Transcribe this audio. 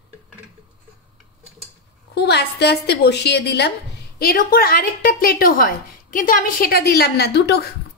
খুব আস্তে আস্তে বসিয়ে দিলাম। এর ওপর আরেকটা প্লেটও হয়, কিন্তু আমি সেটা দিলাম না, দুটো।